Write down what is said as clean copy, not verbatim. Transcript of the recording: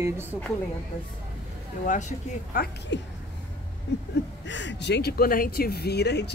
De suculentas. Eu acho que aqui. Gente, quando a gente vira, a gente